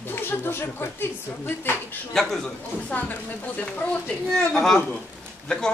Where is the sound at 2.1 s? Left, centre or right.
Centre.